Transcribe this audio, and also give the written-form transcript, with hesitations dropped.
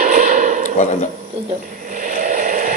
What ada? Tutup.